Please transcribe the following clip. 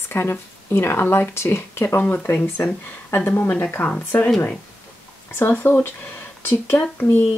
Kind of, you know, I like to get on with things, and at the moment I can't. So anyway, so I thought to get me